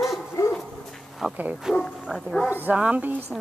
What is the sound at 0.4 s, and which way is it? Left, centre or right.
Dog, left.